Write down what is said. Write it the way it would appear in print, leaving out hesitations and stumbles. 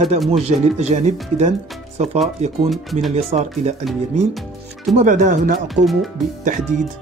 هذا موجه للأجانب، إذن سوف يكون من اليسار إلى اليمين. ثم بعدها هنا أقوم بتحديد.